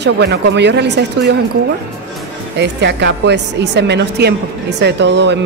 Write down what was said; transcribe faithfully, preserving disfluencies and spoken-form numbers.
Bueno, como yo realicé estudios en Cuba, este, acá pues hice menos tiempo, hice todo en